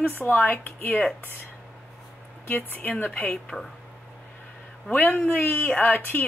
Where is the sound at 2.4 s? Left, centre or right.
Left.